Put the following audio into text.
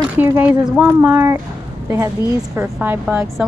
To your guys' Walmart. They have these for $5. Some